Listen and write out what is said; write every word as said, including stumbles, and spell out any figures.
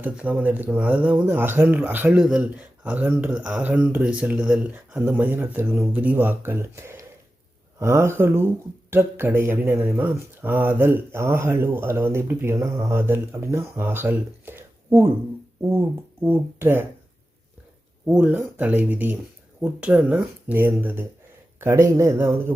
அர்த்தத்தை தான் வந்து எடுத்துக்கணும். அதை தான் வந்து அகன்று அகழுதல், அகன்று அகன்று செல்லுதல், அந்த மாதிரியான அர்த்தம் எடுக்கணும். விரிவாக்கல். ஆகலு உற்றக்கடை அப்படின்னா என்ன தெரியுமா? ஆதல், ஆகலு. அதில் வந்து எப்படி பிரிக்கணும்னா ஆதல் அப்படின்னா ஆகல். ஊழ், ஊ ஊற்ற, ஊழ்னா தலைவிதி, உற்றன்னா நேர்ந்தது, கடைன்னா இதான் வந்து.